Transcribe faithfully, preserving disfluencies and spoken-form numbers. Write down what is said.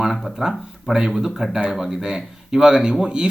ಪತ್ರ ಪಡೆಯುವುದು ಕಡ್ಡಾಯವಾಗಿದೆ. ಇವಾಗ ನೀವು ಈ.